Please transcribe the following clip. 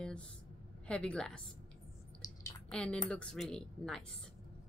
Is heavy glass, and it looks really nice.